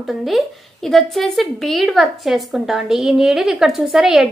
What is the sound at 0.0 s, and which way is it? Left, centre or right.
A woman's voice, centre.